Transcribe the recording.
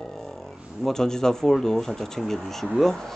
뭐 전치사 for도 살짝 챙겨주시고요.